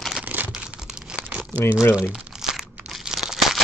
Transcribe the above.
I mean, really.